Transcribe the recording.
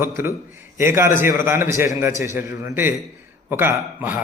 భక్తులు ఏకాదశి వ్రతాన్ని విశేషంగా చేసేటటువంటి ఒక మహా.